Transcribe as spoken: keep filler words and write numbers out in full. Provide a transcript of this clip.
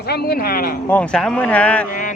สามหมื่นห้าล่ะ ห้องสามหมื่นห้า แม่น.